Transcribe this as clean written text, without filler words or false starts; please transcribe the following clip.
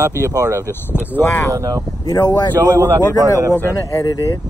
Not be a part of. Just to let you know. You know what? Joey will not be a part of that episode. We're going to edit it.